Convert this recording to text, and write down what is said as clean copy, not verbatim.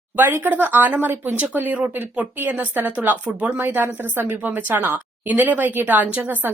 വഴിക്കടവ് ആനമറി പുഞ്ചക്കൊല്ലി റൂട്ടിൽ പൊട്ടി എന്ന സ്ഥലത്തുള്ള ഫുട്ബോൾ മൈതാനത്തിന് സമീപം വെച്ചാണ് ഇന്നലെ വൈകിട്ട് 5 അംഗ